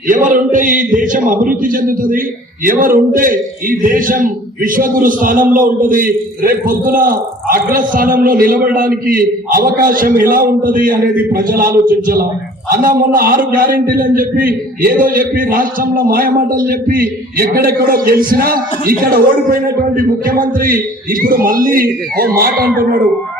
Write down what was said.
ఎవరుంటే ఈ దేశం అభివృద్ధి చెందుతుంది, ఎవరుంటే ఈ దేశం విశ్వగురు స్థానంలో ఉంటది, రేపు పొద్దున అగ్రస్థానంలో నిలబడడానికి అవకాశం ఎలా ఉంటది అనేది ప్రజలు ఆలోచించాల. అన్న మొన్న 6 గ్యారెంటీలు అని చెప్పి ఏదో చెప్పి రాష్ట్రంలో మాయమాటలు చెప్పి ఎక్కడెక్కడో గెలిచినా ఇక్కడ ఓడిపోయినటువంటి ముఖ్యమంత్రి ఇప్పుడు మళ్ళీ ఓ మాట అంటున్నాడు.